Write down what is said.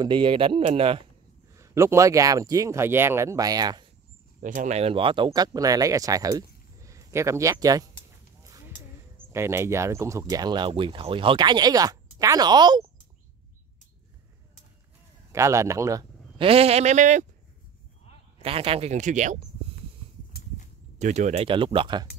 Mình đi đánh nên lúc mới ra mình chiến thời gian là đánh bè, rồi sau này mình bỏ tủ cất, bữa nay lấy ra xài thử cái cảm giác chơi. Cây này giờ nó cũng thuộc dạng là huyền thoại. Hồi cá nhảy kìa, cá nổ, cá lên nặng nữa. Ê, em. Cá cây cần siêu dẻo. Chưa để cho lúc đọt ha.